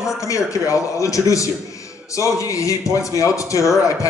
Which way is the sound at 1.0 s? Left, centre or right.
Left.